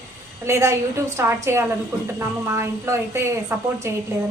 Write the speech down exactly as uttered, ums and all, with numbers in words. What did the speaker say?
లేదా YouTube start చేయాలనుకుంటున్నాము, మా ఇంట్లో అయితే సపోర్ట్ చేయట్లేదు.